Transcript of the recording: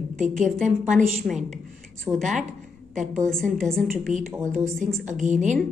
They give them punishment so that that person doesn't repeat all those things again in.